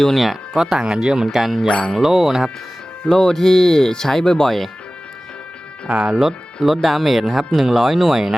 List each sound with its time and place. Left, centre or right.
0.2 s speech: centre
0.6 s speech: right
1.3 s music: centre
1.6 s a sound: left
2.0 s music: centre
3.1 s speech: centre
4.4 s speech: centre
5.9 s speech: right
6.7 s speech: centre